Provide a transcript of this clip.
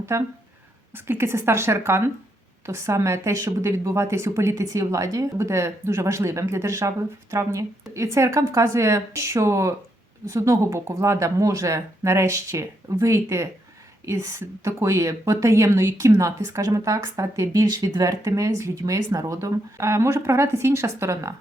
Оскільки це старший аркан, то саме те, що буде відбуватись у політиці і владі, буде дуже важливим для держави в травні. І цей аркан вказує, що з одного боку влада може нарешті вийти із такої потаємної кімнати, скажімо так, стати більш відвертими з людьми, з народом. А може програтися інша сторона.